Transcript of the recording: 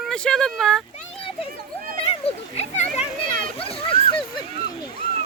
Anlaşalım mı? Derya teyze, onu ben buldum. Esra benden aldı. Buna haksızlık denir.